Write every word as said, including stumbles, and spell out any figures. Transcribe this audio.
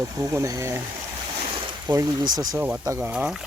부근에 볼 일이 있어서 왔다가.